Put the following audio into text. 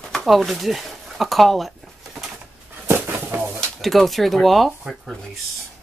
Oh, a collet. To go through the wall? Quick release.